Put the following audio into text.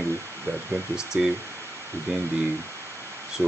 That's going to stay within the. So.